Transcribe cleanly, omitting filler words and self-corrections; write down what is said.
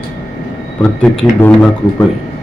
प्रत्येकी 2 लाख रुपये.